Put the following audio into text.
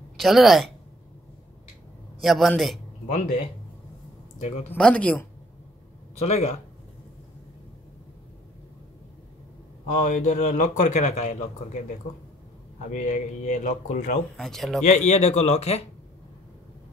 चल रहा है या बंद है? बंद है, देखो तो। बंद क्यों? चलेगा। और इधर लॉक करके रखा है, लॉक करके देखो। अभी ये लॉक खुल रहा हूँ। अच्छा, लॉक। ये देखो लॉक है।